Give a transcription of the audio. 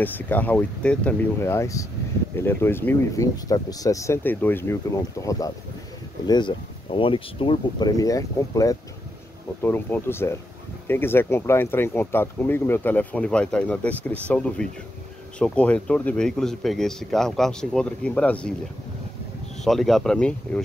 Esse carro a 80 mil reais, ele é 2020, está com 62 mil quilômetros rodados, beleza? É um Onix Turbo Premier completo, motor 1.0. Quem quiser comprar, entrar em contato comigo, meu telefone vai estar aí na descrição do vídeo. Sou corretor de veículos e peguei esse carro. O carro se encontra aqui em Brasília. Só ligar para mim, eu